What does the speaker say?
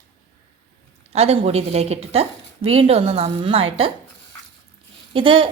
അതും കൂടി ഇതിലേക്ക് ഇട്ടിട്ട് വീണ്ടും ഒന്ന് നന്നായിട്ട് ഇത്.